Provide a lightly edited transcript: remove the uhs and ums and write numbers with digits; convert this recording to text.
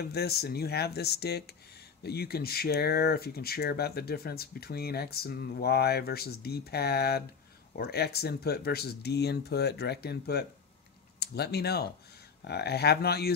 Of this and you have this stick that you can share, if you can share about the difference between X and Y versus D-pad or X input versus D input, direct input, let me know. I have not used